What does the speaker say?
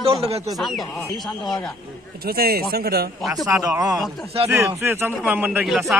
थ्व चाहिँ शंखधर। सादः। च्वय् चन्द्रमा मन्त कि ला।